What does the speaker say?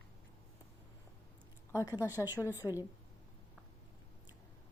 Arkadaşlar şöyle söyleyeyim.